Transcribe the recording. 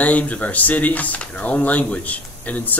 Names of our cities in our own language, and in